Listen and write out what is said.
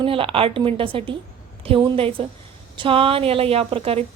ह्याला 8 मिनटासाठी ठेवून द्यायचं. छान याला या प्रकारे.